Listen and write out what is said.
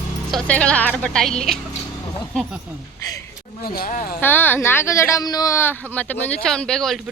ಸೊಸೆಗಳ ಆರ್ಭಟ ಇಲ್ಲಿ. ಹಾ, ನಾಗದೊಡಮ್ಮನು ಮತ್ತೆ ಮಂಜು ಚೌನ್ ಬೇಗ ಹೊಲ್ಟ್ಬಿಟ್ಟು.